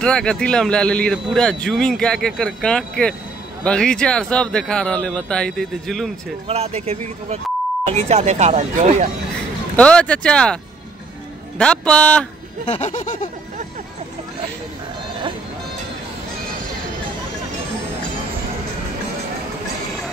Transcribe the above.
कथी लए हम लए लेलियै, पूरा जूमिंग कए के एकर काँख के बगीचा आर सब देखा रहल है। बताई तऽ जुलुम छै। ओकरा देखेबी कि ओकर बगीचा देखा रहल छै। ओ चाचा धप्पा।